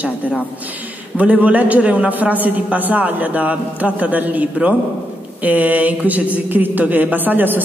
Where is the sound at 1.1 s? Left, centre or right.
Right.